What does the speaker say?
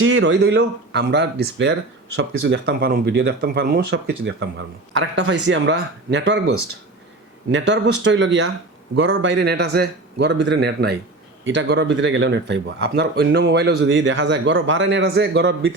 রইদ অইলেও আমরা ডিসপ্লের সব কিছু দেখতাম পারমু, ভিডিও দেখতাম পারমু, সব কিছু দেখতাম পারমু। আরেকটা পাইছি আমরা network boost. Network boost অইলো গিয়া ঘরর বাইরে নেট আছে, ঘরর ভিতরে নেট নাই, ইটা ঘরর ভিতরে গেলেও নেট পাইবো। আপনার অন্য মোবাইলও যদি দেখা যায় ঘরর বাইরে নেট আছে, ঘরর ভিতরে